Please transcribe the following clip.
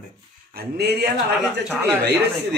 అన్ని ఏరియాలు అలాగే చచ్చింది వైరస్ ఇది.